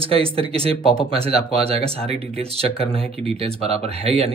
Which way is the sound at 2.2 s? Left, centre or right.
Right.